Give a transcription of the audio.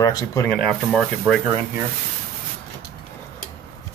We're actually putting an aftermarket breaker in here.